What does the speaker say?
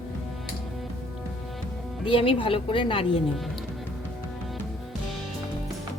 দিয়ে আমি ভালো করে নাড়িয়ে নেব।